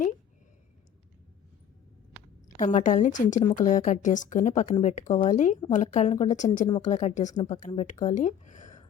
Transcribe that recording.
టమాటాలని చిన్న చిన్న ముక్కలుగా కట్ చేసుకుని పక్కన పెట్టుకోవాలి. ములక్కాడలను కూడా చిన్న చిన్న ముక్కలుగా కట్ చేసుకుని పక్కన పెట్టుకోవాలి.